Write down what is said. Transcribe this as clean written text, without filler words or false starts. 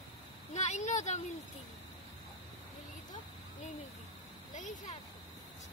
ना इन्नो तो मिलती। मिल गई तो नहीं मिल गई। लगी शायद।